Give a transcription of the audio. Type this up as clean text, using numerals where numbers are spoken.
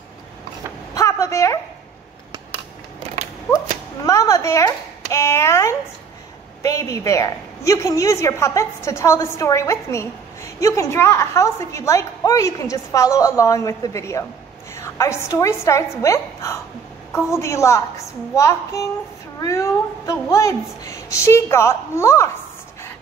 Papa Bear, Mama Bear, and Baby Bear. You can use your puppets to tell the story with me. You can draw a house if you'd like, or you can just follow along with the video. Our story starts with Goldilocks walking through the woods. She got lost.